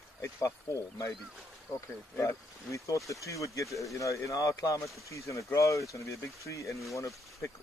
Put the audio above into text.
8 by 4 maybe. Okay. But we thought the tree would get, you know, in our climate, the tree's going to grow, it's going to be a big tree, and we want to pick.